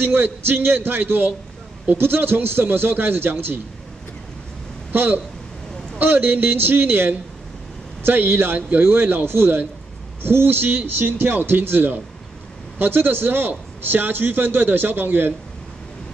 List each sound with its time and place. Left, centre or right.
0.0 s a man's voice: right
4.9 s a man's voice: right